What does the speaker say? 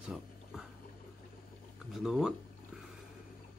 So, comes another one.